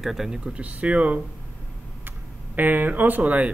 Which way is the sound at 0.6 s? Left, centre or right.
Right.